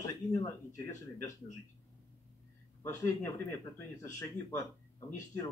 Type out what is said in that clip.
Именно интересами местных жителей. В последнее время предприняты шаги по амнистированию.